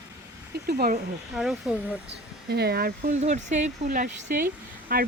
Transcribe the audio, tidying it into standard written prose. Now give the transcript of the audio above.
একটু বড় হোক। আরও ফুল ধরছে। হ্যাঁ, আর ফুল ধরছেই, ফুল আসছেই। আর।